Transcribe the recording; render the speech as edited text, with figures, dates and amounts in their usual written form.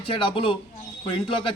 ఇచ్చే డబ్బులు ఇప్పుడు ఇంట్లో.